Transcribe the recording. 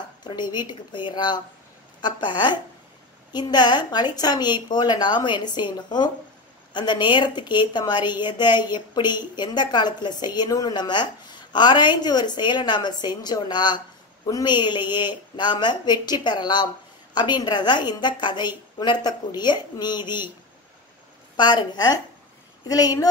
தன்னுடைய வீட்டுக்கு போயிடுறான். அப்ப இந்த மலைச்சாமியை போல நாம என்ன செய்யணும்? அந்த நேரத்துக்கு ஏற்ற மாதிரி எதை எப்படி எந்த காலத்துல செய்யணும்னு நம்ம ஆராய்ஞ்சு ஒரு செயலை நாம செஞ்சோம்னா உண்மையிலேயே நாம வெற்றி பெறலாம் அப்படின்றதான் இந்த கதை உணர்த்தக்கூடிய நீதி. பாருங்க, இதுல இன்னொரு